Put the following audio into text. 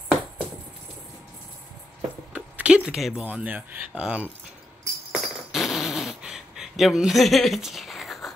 Keep the cable on there. Give him.